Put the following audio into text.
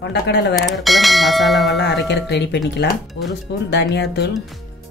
கொண்டக்கடலை வேகிறதுக்குள்ள நம்ம மசாலாவெல்லாம் அரைக்கிறதுக்கு ரெடி பண்ணிக்கலாம். ஒரு ஸ்பூன் தனியாத்தூள்,